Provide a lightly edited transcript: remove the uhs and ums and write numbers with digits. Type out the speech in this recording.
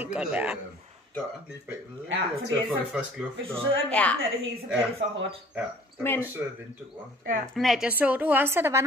Godt være. Døren lige bagved, ikke? Ja, fordi til at få lidt frisk luft. Hvis du sidder i midten af det hele, så bliver det for hot. Ja, der var også vinduer. Ja. Nadia, så du også, at der var